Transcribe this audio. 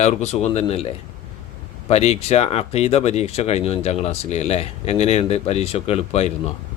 എല്ലാവർക്കും സുഖം തന്നെയല്ലേ? പരീക്ഷ, അഖീദ പരീക്ഷ കഴിഞ്ഞു അഞ്ചാം ക്ലാസ്സിൽ അല്ലേ? എങ്ങനെയുണ്ട് പരീക്ഷയൊക്കെ? എളുപ്പമായിരുന്നോ?